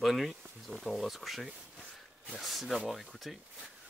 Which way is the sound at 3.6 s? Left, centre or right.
Centre.